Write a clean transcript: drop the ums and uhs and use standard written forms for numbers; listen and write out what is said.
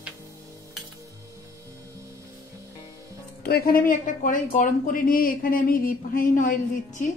তো এখানে আমি একটা কড়াই গরম করে নিয়ে এখানে আমি রিফাইন অয়েল দিচ্ছি।